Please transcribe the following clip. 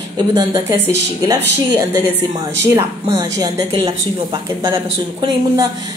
Epoutan anndan kè l se chire l ap chire, anndan kè l se manje l ap manje, anndan kè l l ap sibi yon pakèt bagay paske nou konnen moun nan.